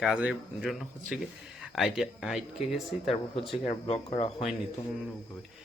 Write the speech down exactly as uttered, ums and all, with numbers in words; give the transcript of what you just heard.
কাজের জন্য হচ্ছে কি আইটে আটকে গেছি, তারপর হচ্ছে কি আর ব্লগ করা হয়নি তুলনামূলকভাবে।